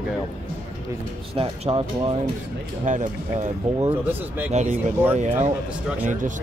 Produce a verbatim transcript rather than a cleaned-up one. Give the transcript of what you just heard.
He snapped chalk lines, had a, a board So this is that he would lay out, and he just.